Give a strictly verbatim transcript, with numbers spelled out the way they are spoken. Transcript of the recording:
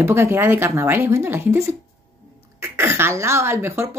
Época que era de carnavales, bueno, la gente se jalaba al mejor.